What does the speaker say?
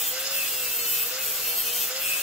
(no speech)